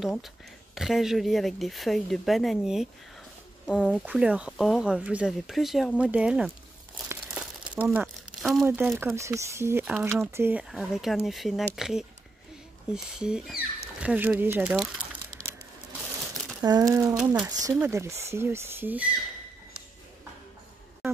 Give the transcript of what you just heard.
Très jolie avec des feuilles de bananier en couleur or. Vous avez plusieurs modèles. On a un modèle comme ceci, argenté avec un effet nacré ici. Très joli, j'adore. On a ce modèle-ci aussi.